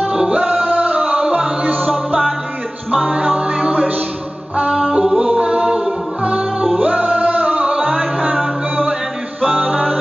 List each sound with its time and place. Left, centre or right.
0.3 s music: right
1.6 s music: right
2.9 s music: right
5.0 s a capella: centre
6.8 s music: right
9.4 s music: right